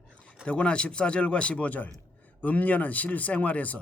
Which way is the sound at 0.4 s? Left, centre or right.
Left.